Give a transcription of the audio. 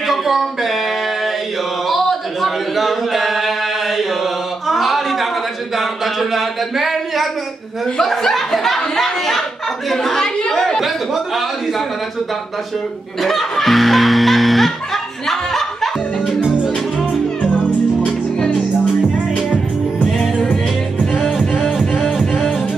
Ik kom bij je. Oh, dat mag niet. Bij je. Al die dagen dat je dacht dat je laat dat mij niet had. Wat zeg je? Nee. Oké, maar Luister, al die dagen dat je dacht dat je... Nee.